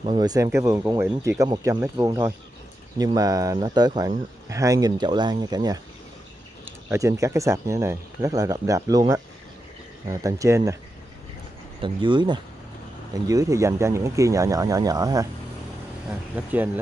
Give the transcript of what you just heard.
Mọi người xem cái vườn của Nguyễn chỉ có 100 mét vuông thôi, nhưng mà nó tới khoảng 2.000 chậu lan nha cả nhà. Ở trên các cái sạp như thế này rất là rậm rạp luôn á. Tầng trên nè, tầng dưới nè, tầng dưới thì dành cho những cái kia nhỏ nhỏ nhỏ nhỏ ha. Lớp trên.